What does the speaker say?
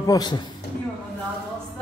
Posla. Imamo, da, dosta.